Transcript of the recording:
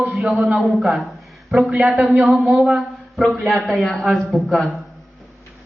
Ж його наука, проклята в нього мова, проклятая азбука.